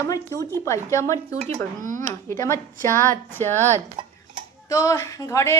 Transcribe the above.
আমার cutie pie, এটা আমার কিউটি পাই, এটা আমার চাঁদ চাঁদ। তো ঘরে।